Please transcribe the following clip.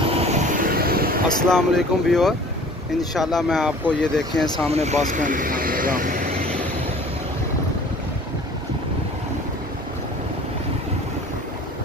अस्सलाम वालेकुम व्यूअर, इंशाल्लाह मैं आपको ये देखें सामने बस स्टैंड दिखाने लगा हूँ।